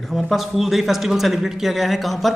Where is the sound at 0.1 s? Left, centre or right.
Centre.